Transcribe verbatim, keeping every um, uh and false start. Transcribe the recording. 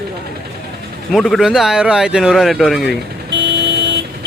மூட்டுக்குட்டி வந்து ஆயிரரூவா, ஆயிரத்தி ஐநூறுரூவா ரேட் வருங்கிறீங்க.